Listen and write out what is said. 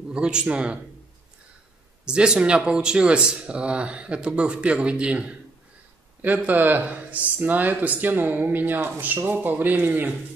Вручную. Здесь у меня получилось, это был в первый день, на эту стену у меня ушло по времени.